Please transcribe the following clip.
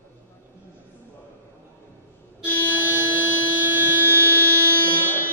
(no speech)